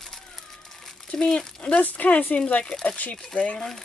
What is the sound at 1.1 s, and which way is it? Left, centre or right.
Speech, centre.